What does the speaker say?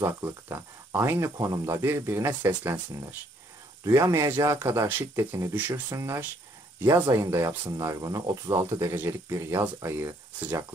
Uzaklıkta, aynı konumda birbirine seslensinler. Duyamayacağı kadar şiddetini düşürsünler. Yaz ayında yapsınlar bunu. 36 derecelik bir yaz ayı sıcaklığı.